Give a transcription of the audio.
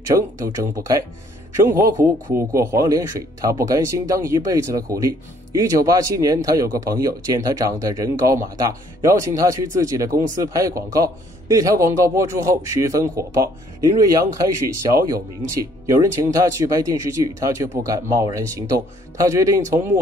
挣都挣不开。生活苦，苦过黄连水，他不甘心当一辈子的苦力。1987年，他有个朋友见他长得人高马大，邀请他去自己的公司拍广告。那条广告播出后十分火爆，林瑞阳开始小有名气。有人请他去拍电视剧，他却不敢贸然行动。他决定从幕。